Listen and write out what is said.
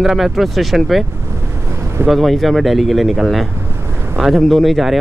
Metro station पे, because वहीं से हमें दिल्ली के लिए निकलना है। आज हम दोनों ही जा रहे हैं।